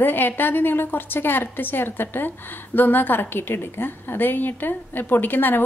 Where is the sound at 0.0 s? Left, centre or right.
Left.